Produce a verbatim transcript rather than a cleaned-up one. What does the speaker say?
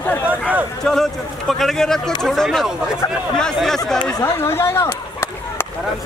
चलो चलो, पकड़ के रखो, छोड़ो मत। Yes yes guys, हो जाएगा।